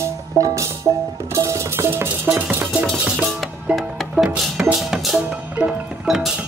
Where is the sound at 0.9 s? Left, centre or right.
Right.